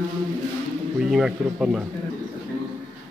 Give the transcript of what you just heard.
Uvidíme, jak to dopadne.